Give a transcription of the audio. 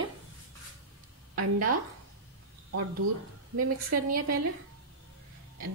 अंडा और दूध में मिक्स करनी है पहले।